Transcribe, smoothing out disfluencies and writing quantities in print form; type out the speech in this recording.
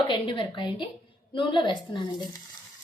ఒక ఎండుమిరపకాయ అండి నూనెలో వేస్తున్నానండి.